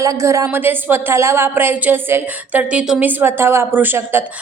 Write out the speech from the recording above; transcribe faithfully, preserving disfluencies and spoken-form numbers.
घरामध्ये स्वतःला वापरायची असेल तर ती तुम्ही स्वतः वापरू शकतात.